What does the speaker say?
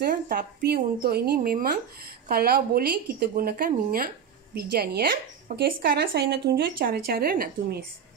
Tapi untuk ini memang kalau boleh kita gunakan minyak bijan ya. Okey, sekarang saya nak tunjuk cara-cara nak tumis.